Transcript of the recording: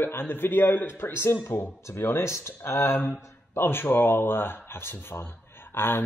And the video looks pretty simple, to be honest, but I'm sure I'll have some fun. And